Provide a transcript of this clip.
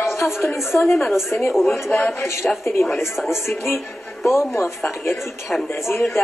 هفتمین سال مراسم امید و پیشرفت بیمارستان سیبلی با موفقیتی کم نظیر در.